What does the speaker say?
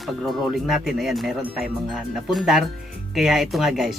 Pagro-rolling natin, ayan, meron tayong mga napundar. Kaya ito nga guys,